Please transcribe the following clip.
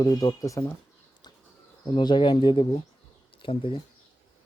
ধরতেছে না, অন্য জায়গায় আমি দিয়ে দেবো এখান থেকে।